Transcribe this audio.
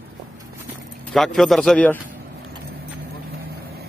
Как, Федор, зовешь?